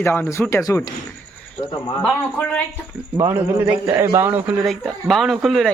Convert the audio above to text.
જવાનું છૂટે છૂટ. બાવણું ખુલ્લું રાખતો. બાવણું ખુલ્લું રાખતા, એ બાવણું ખુલ્લું રાખતા, બાવણું ખુલ્લું રાખ.